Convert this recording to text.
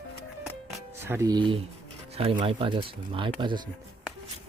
살이 많이 빠졌어요. 많이 빠졌습니다.